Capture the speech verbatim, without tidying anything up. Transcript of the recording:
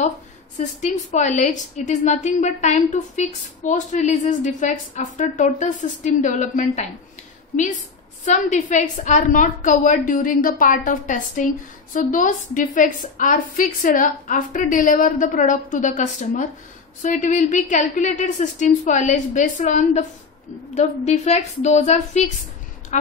Of system spoilage, it is nothing but time to fix post releases defects after total system development time. Means some defects are not covered during the part of testing, so those defects are fixed after deliver the product to the customer. So it will be calculated system spoilage based on the, the defects those are fixed.